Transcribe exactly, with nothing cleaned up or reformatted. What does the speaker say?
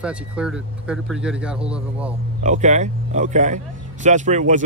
Fence, he cleared it, cleared it pretty good. He got a hold of it well. Okay, okay. So that's pretty. Was